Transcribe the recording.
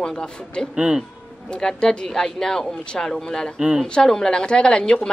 Wange afudde, nga daddy alina omukyalo omulala, omukyalo omulala nga tayagala nnyo.